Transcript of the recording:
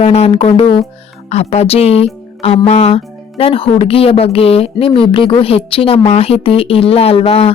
ಅನ್ಕೊಂಡು, ಅಪ್ಪಾಜಿ, ಅಮ್ಮ, ನನ್ನ ಹುಡುಗಿಯ ಬಗ್ಗೆ ನಿಮ್ಮಿಬ್ರಿಗೂ ಹೆಚ್ಚಿನ ಮಾಹಿತಿ ಇಲ್ಲ ಅಲ್ವಾ?